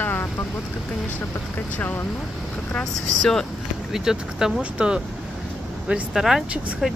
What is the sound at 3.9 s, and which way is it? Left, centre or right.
Speech, centre.